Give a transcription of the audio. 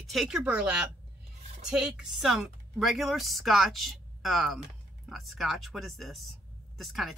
Take your burlap, take some regular Scotch, not Scotch, what is this? This kind of